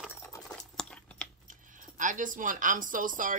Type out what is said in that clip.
I'm so sorry.